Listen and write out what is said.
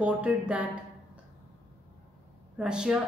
Reported that Russia